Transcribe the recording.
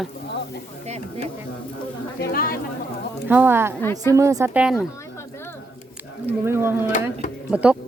เฮาว่าซื้อมือสแตนน่ะ บ่มีหัวหอย บ่ตก.